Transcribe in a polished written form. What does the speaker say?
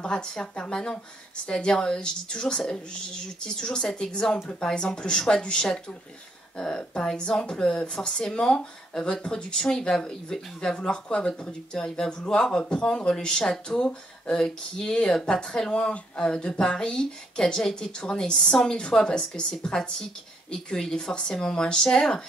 Bras de fer permanent. C'est-à-dire, j'utilise toujours cet exemple, par exemple, le choix du château. Par exemple, forcément, votre production, il va vouloir quoi, votre producteur? Il va vouloir prendre le château qui est pas très loin de Paris, qui a déjà été tourné 100 000 fois parce que c'est pratique et qu'il est forcément moins cher.